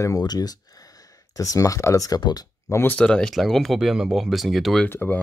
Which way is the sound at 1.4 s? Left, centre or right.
Left.